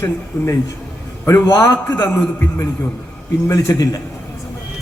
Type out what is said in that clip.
ഉന്നയിച്ചു. ഒരു വാക്ക് തന്നു, ഇത് പിൻവലിക്കുമെന്ന്. പിൻവലിച്ചിട്ടില്ല.